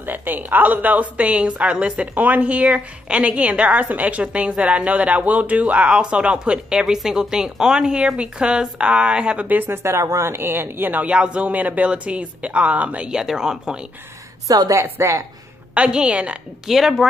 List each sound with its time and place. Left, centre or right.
0.0 s a woman's voice: right
9.8 s a woman's voice: right
10.3 s speech: right
11.1 s a woman's voice: right
13.1 s speech: centre
14.7 s a woman's voice: right
15.7 s a woman's voice: right
16.6 s speech: centre